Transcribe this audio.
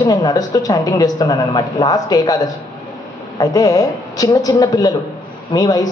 నేను నడుస్తూ చాంటింగ్ చేస్తున్నాను అనమాట. లాస్ట్ ఏకాదశి అయితే చిన్న చిన్న పిల్లలు, మీ వయసు.